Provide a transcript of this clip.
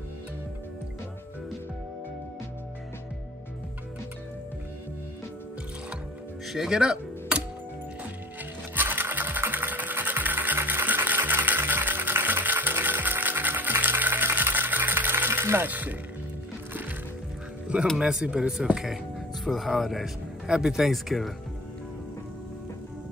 Shake it up. Nice shake. A little messy, but it's okay. It's for the holidays. Happy Thanksgiving.